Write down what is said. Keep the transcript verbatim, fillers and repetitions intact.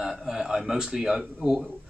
Uh, I mostly, I,